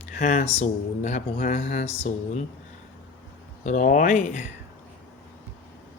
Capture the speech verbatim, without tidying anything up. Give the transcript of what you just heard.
ห้าศูนย์นะครับหกห้าห้าศูนย์ ร้อย